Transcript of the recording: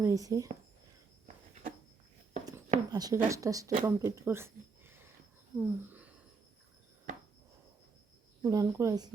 হয়েছে। তো বাসি কাজটা কমপ্লিট করছি, উড়ান করাইছি।